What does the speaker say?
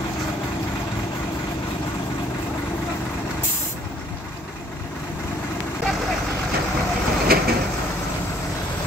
(no speech)